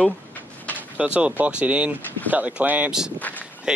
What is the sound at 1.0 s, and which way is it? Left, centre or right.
Speech, right.